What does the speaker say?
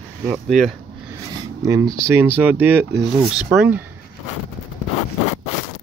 Up there, and see inside there, there's a little spring.